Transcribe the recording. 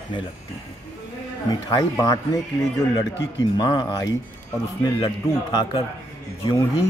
लगती हैं। मिठाई बांटने के लिए जो लड़की की माँ आई और उसने लड्डू उठाकर ज्यों ही।